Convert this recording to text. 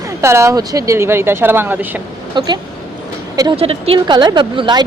তারা হচ্ছে ডেলিভারি দেয় সারা বাংলাদেশে। ওকে, এটা হচ্ছে একটা টিল কালার বা ব্লু, লাইট।